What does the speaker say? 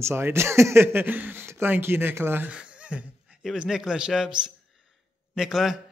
Side. Thank you, Nicola. It was Nicola Sherps. Nicola,